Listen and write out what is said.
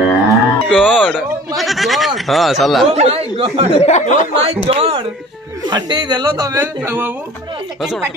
God. Oh my God. ହଁ, ସରିଲା। Oh my God, oh my God, ଫାଟେଇ ଦେଲ ତମେ ସାହୁ ବାବୁ। ଶୁଣ।